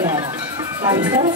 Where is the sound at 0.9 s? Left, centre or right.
Centre.